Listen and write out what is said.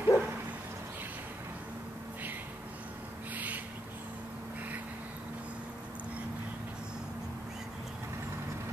(no speech)